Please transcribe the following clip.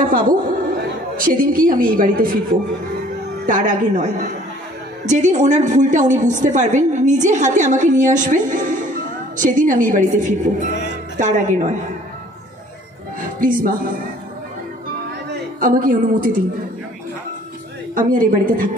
পাবো সেদিনকেই আমি এই বাড়িতে ফিরবো, তার আগে নয়। যেদিন ওনার ভুলটা উনি বুঝতে পারবেন, নিজে হাতে আমাকে নিয়ে আসবেন, সেদিন আমি এই বাড়িতে ফিরবো, তার আগে নয়। প্লিজ মা, আমাকে অনুমতি দিন, আমি আর এই বাড়িতে থাকতে।